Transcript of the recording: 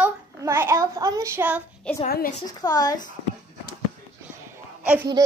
My Elf on the Shelf is on Mrs. Claus. If you